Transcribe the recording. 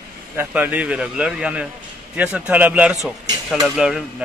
Rəhbərliyi verə bilər. Yəni deyəsən tələbləri çoxdur. Tələbləri.